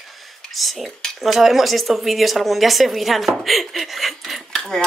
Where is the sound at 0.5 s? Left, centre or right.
Centre.